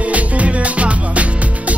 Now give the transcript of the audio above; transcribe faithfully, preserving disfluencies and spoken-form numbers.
Vive papa.